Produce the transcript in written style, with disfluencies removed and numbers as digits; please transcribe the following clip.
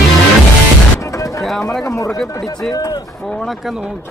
Camera ഒക്കെ മുറുകെ പിടിച്ച് ഫോണൊക്കെ നോക്കി.